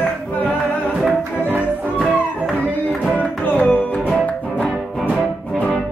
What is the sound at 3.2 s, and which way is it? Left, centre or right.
Music, left.